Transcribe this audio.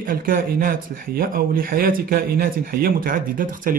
الكائنات الحية أو لحياة كائنات حية متعددة تختلف.